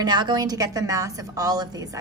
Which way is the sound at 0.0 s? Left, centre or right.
Centre.